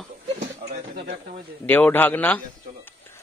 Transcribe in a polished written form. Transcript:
ডেও ঢাকনা।